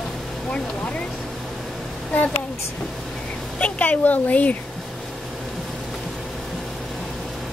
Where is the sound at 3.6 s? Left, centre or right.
Left.